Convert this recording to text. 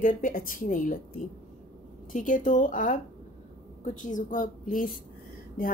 पे अच्छी नहीं लगती, ठीक है। तो आप कुछ चीज़ों का प्लीज़ ध्यान।